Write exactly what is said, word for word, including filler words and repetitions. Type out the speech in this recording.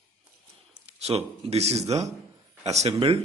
So this is the assembled.